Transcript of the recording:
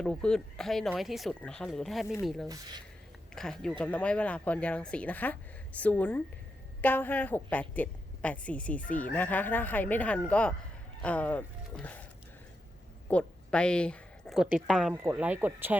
รูพืชให้น้อยที่สุดนะคะ หรือแทบไม่มีเลย ค่ะ อยู่กับน้ำอ้อยวราพรยารังสีนะคะ 0956878444 นะคะ ถ้าใครไม่ทันก็ กดไปกดติดตามกดไลค์กดแชร์